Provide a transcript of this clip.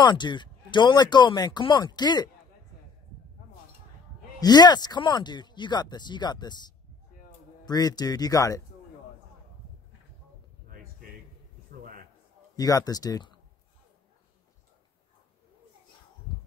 On, dude. Don't let go, man. Come on, get it. Yes, come on, dude. You got this. You got this. Breathe, dude. You got it. Nice, Jake. Just relax. You got this, dude.